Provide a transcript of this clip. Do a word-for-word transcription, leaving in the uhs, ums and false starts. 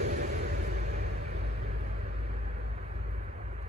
(no speech)